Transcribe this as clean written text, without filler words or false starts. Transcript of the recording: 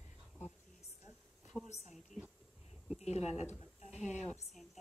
और ये इसका four sided bell वाला दुपट्टा है और सेंटर।